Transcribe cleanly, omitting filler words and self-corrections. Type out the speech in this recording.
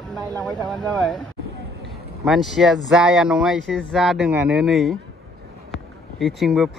नायलांबाय थाबानो जाबाय। मानसिया जाया नङा एसे जादोंआनो नै बिथिंबो।